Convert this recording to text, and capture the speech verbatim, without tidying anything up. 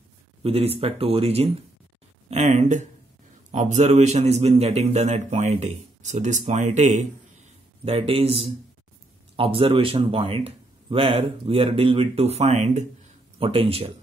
with respect to origin, and observation is been getting done at point A. So this point A, that is observation point where we are deal with to find potential.